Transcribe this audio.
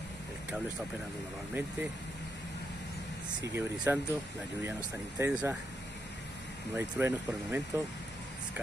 El cable está operando normalmente, sigue brisando, la lluvia no es tan intensa, no hay truenos por el momento.